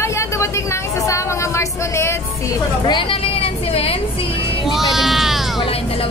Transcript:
Ayan, dumating na ang isa sa mga Mars ulit, si Renalyn and si Wency. Hindi pwedeng wala yung dalawa.